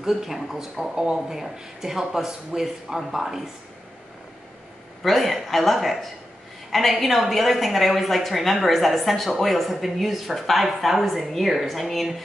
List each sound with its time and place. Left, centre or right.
0.0 s speech: centre
5.0 s a woman's voice: centre